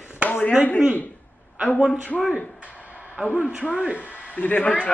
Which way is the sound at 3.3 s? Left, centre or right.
Right.